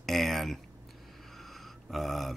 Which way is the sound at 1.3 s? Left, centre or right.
Centre.